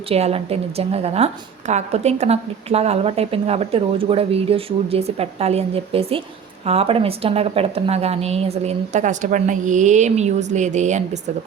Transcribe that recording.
చేయాలంటే నిజంగా కదా. కాకపోతే ఇంకా నాకు ఇట్లాగా అలవాటు అయిపోయింది కాబట్టి రోజు కూడా వీడియో షూట్ చేసి పెట్టాలి అని చెప్పేసి ఆపడం ఇష్టం లేక పెడుతున్నా కానీ అసలు ఎంత కష్టపడినా ఏమి యూజ్ లేదే అనిపిస్తుంది.